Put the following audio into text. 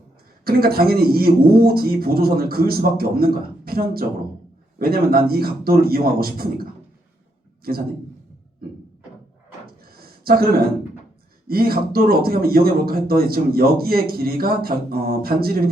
그러니까 당연히 이 OD 보조선을 그을 수밖에 없는 거야. 필연적으로. 왜냐면 난 이 각도를 이용하고 싶으니까. 괜찮니? 자, 그러면 이 각도를 어떻게 하면 이용해 볼까 했더니 지금 여기의 길이가 반지름이.